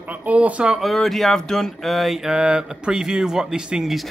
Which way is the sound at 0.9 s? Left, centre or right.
Centre.